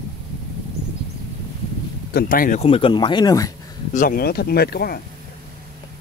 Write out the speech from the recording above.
Cần tay này không phải cần máy nữa mày. Dòng nó thật mệt các bác ạ.